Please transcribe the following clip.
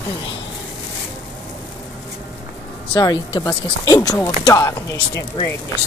Sorry, Tobuscus. Intro of darkness and redness.